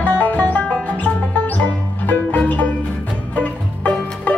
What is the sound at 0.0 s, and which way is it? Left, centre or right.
Music, left.